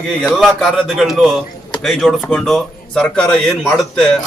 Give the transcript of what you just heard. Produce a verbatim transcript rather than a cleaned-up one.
ಎಲ್ಲ ಕಾರ್ಯಗಳಲ್ಲೂ ಕೈ ಜೋಡಿಸ್ಕೊಂಡು ಸರ್ಕಾರ ಏನ್ ಮಾಡುತ್ತೆ.